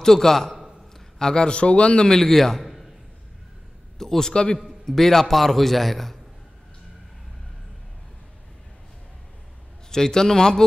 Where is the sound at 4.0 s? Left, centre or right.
Centre.